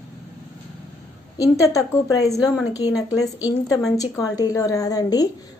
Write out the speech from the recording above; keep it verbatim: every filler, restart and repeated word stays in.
ఇంత తక్కువ ప్రైస్లో మనకి నెక్లెస్ ఇంత మంచి క్వాలిటీలో రాదండి.